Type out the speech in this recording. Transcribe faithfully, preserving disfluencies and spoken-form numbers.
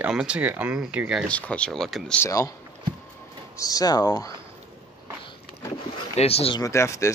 I'm gonna take a, I'm gonna give you guys a closer look at the cell. So, this is what def this.